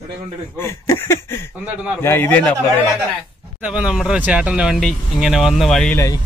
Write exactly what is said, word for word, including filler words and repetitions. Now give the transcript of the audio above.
ഞാൻ ഇത് തന്നെ അപ്ലോഡ് ചെയ്യാം. അപ്പൊ നമ്മുടെ ചേട്ടന്റെ വണ്ടി ഇങ്ങനെ വന്ന് വഴിയിലായി.